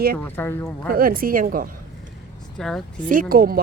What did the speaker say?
เขาเอิ้นสีหยังก่อ สีกรมบ่